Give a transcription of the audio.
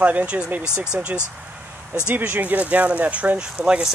5 inches, maybe 6 inches, as deep as you can get it down in that trench. But like I said,